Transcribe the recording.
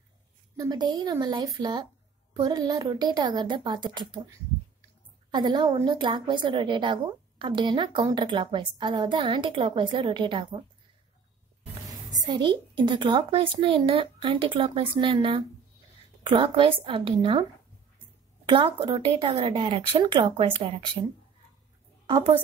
நம்ம டெய்லி நம்ம லைஃப்பில் பொருள்லாம் ரொட்டேட் ஆகிறத பார்த்துட்ருப்போம். அதெல்லாம் ஒன்று கிளாக் வைஸில் ரொட்டேட் ஆகும், அப்படி இல்லைன்னா counter clock wise, அதாவது ஆன்டி கிளாக் வைஸில் ரொட்டேட் ஆகும். சரி, இந்த கிளாக் வைஸ்னால் என்ன, ஆன்டி கிளாக் வைஸ்னால் என்ன? கிளாக் வைஸ் அப்படின்னா கிளாக் ரொட்டேட் ஆகிற direction clock wise direction.